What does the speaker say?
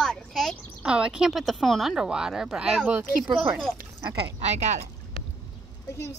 Okay? Oh, I can't put the phone underwater, but I will keep recording. Okay, I got it. We can.